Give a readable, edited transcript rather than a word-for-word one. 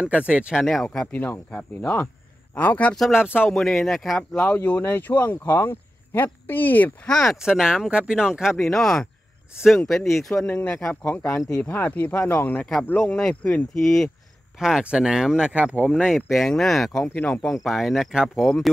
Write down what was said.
เกษตรชาแนลครับพี่น้องครับนี่เนาะ เอาครับ สำหรับเช้ามื้อนี้นะครับ เราอยู่ในช่วงของแฮปปี้ภาคสนามครับพี่น้องครับนี่เนาะ ซึ่งเป็นอีกส่วนหนึ่งนะครับของการที่พาพี่พาน้องนะครับ ลงในพื้นที่ภาคสนามนะครับผม ในแปลงนาของพี่น้องป้องปายนะครับผม